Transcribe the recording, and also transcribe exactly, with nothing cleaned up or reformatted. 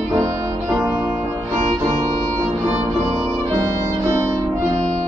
(no speech)